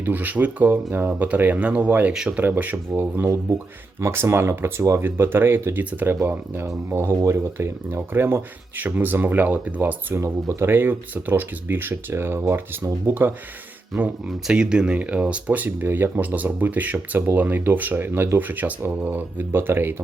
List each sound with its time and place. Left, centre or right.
0.0 s speech: right
2.4 s speech: right
14.3 s speech: centre; by 20.0 s right